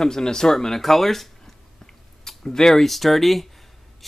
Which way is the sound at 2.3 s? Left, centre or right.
Centre.